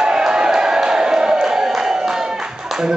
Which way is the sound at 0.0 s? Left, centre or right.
Centre.